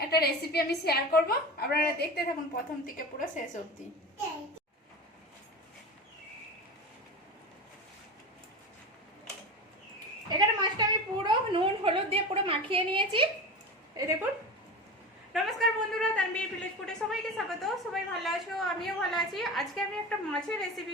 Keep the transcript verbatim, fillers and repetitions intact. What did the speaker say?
একটা রেসিপি আমি শেয়ার করব, আপনারা দেখতে থাকুন প্রথম থেকে পুরো শেষ অবধি। এখানে মাছটা আমি পুরো নুন হলুদ দিয়ে পুরো মাখিয়ে নিয়েছি, এই দেখুন। নমস্কার বন্ধুরা, তানভীর ভিলেজ ফুডে সবাইকে স্বাগত। সবাই ভালো আছো? আমিও ভালো আছি। আজকে আমি একটা মাছের রেসিপি।